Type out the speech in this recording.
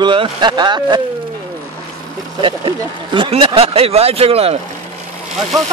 Não, vai, Segulano.